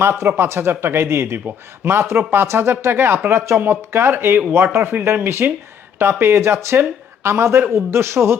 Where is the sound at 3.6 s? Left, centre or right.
Right.